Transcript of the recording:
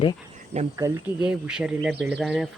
ನಮ್ಮ ಕಲ್ಕಿಗೆ ಹುಷಾರಿಲ್ಲ, ಬೆಳಗಾನ.